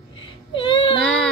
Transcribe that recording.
Bye.